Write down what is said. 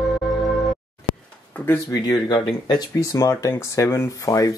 Today's video regarding HP Smart Tank 75.